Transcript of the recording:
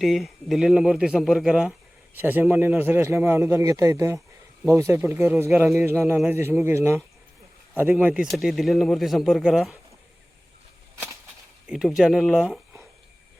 दिलेल्या नंबरवरती संपर्क करा. शासनमान्य नर्सरी असल्यामुळे अनुदान घेता येतं. भाऊसाहेब पटकर रोजगार हमी योजना, नानाजी देशमुख योजना. अधिक माहितीसाठी दिलेल्या नंबरवरती संपर्क करा. यूट्यूब चॅनलला.